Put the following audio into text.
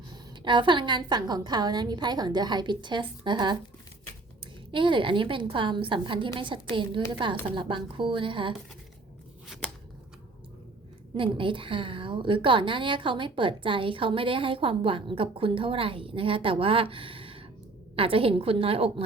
แล้วพลังงานฝั่งของเขานะมีไพ่ของ The High Priestess นะคะ เอ๊ะหรืออันนี้เป็นความสัมพันธ์ที่ไม่ชัดเจนด้วยหรือเปล่าสำหรับบางคู่นะคะ หนึ่งไม้เท้า หรือก่อนหน้านี้เขาไม่เปิดใจเขาไม่ได้ให้ความหวังกับคุณเท่าไหร่นะคะ แต่ว่า อาจจะเห็นคุณน้อยอก